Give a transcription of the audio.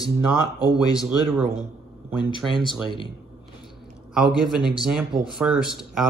Not always literal when translating. I'll give an example first out